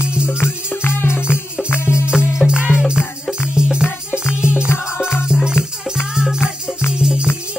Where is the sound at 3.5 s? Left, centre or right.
Right.